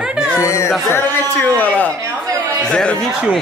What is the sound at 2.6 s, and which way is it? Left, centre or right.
Speech, centre.